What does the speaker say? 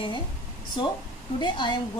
हैं। So today I am